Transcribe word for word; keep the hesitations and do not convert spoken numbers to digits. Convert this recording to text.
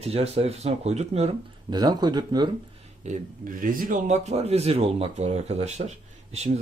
Ticaret sayfasına koydurtmuyorum. Neden koydurtmuyorum? E, rezil olmak var, vezir olmak var arkadaşlar. E şimdi